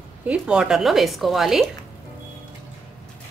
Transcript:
ఈ వాటర్లో వేసుకోవాలి.